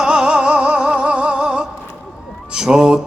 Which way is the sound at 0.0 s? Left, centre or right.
Centre.